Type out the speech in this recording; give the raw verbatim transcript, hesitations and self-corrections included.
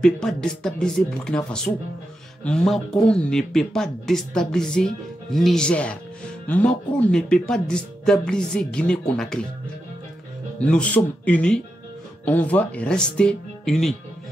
Peut pas déstabiliser Burkina Faso. Macron ne peut pas déstabiliser Niger. Macron ne peut pas déstabiliser Guinée-Conakry. Nous sommes unis, on va rester unis.